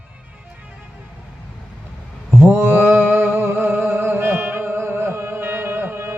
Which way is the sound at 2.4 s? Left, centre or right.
Right.